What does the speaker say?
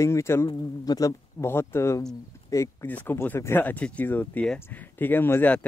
भी चलो मतलब बहुत एक जिसको बोल सकते हैं अच्छी चीज़ होती है, ठीक है, मज़े आते हैं।